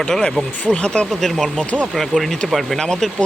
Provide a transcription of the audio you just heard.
এবং ফুল হাতা আপনাদের মন মতো আপনারা করে নিতে পারবেন। আমাদের।